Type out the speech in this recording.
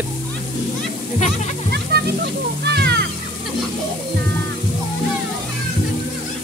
Bakit upo ka?